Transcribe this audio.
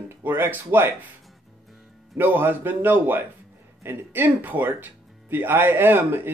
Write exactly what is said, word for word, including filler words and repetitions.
or ex-wife. No husband, no wife. And import the I am.